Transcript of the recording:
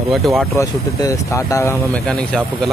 ஒரு வாட்டி water wash விட்டுட்டு ஸ்டார்ட் ஆகாமல் மெக்கானிக் ஷாப்புக்கெல்லாம்.